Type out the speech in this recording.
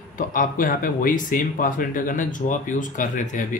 तो आपको यहाँ पे वही same password enter करना है जो आप यूज़ कर रहे थे अभी।